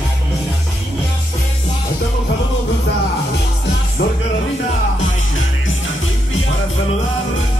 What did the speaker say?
Ahí están los saludos hasta North Carolina. Para saludar.